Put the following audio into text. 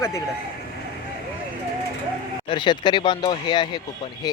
का तिकडं? तर शेतकरी बांधव, हे आहे कुपन. हे.